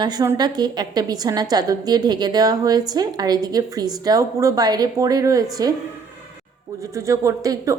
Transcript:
সিংহাসনটাকে একটা বিছানা চাদর দিয়ে ঢেকে দেওয়া হয়েছে, আর এদিকে ফ্রিজটাও পুরো বাইরে পড়ে রয়েছে। পুজো টুজো করতে একটু।